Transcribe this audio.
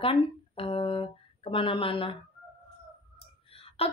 Kemana-mana.